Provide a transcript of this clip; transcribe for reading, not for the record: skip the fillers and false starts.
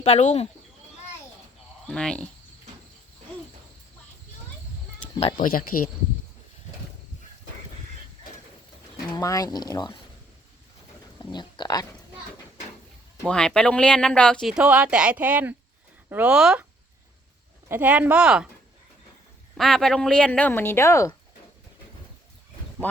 ปะลุง ไม่ บัดบ่อยากเฮ็ด ไม่หรอก บรรยากาศ บ่หายไปโรงเรียนน้ำดอกสีโทรเอาแต่ไอแทน โร ไอแทนบ่ มาไปโรงเรียนเด้อมื้อนี้เด้อ